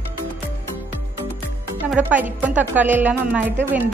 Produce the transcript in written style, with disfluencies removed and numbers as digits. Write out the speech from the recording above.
നമ്മുടെ പരിപ്പും തക്കാളിയെല്ലാം നന്നായിട്ട് വെന്ത്.